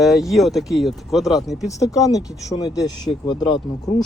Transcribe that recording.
Є отакий от квадратний підстаканник, якщо знайдеш ще квадратну кружку.